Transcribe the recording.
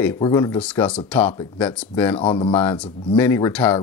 We're going to discuss a topic that's been on the minds of many retirees.